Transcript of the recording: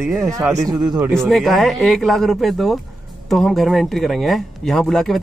है, शादी शुदी थोड़ी। इसने कहा है 1 लाख रुपए दो तो हम घर में एंट्री करेंगे, यहाँ बुला के।